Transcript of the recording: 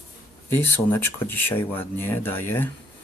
I słoneczko dzisiaj ładnie daje.